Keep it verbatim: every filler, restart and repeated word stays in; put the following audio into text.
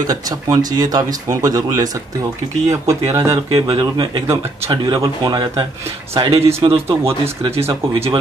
एक अच्छा फ़ोन चाहिए तो आप इस फ़ोन को ज़रूर ले सकते हो, क्योंकि ये आपको तेरह हज़ार के बजट में एकदम अच्छा ड्यूरेबल फ़ोन आ जाता है। साइड एज इसमें दोस्तों बहुत ही स्क्रैचेस आपको विजिबल।